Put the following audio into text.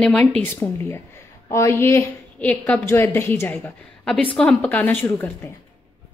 मैंने 1 टीस्पून लिया है और ये 1 कप जो है दही जाएगा। अब इसको हम पकाना शुरू करते हैं।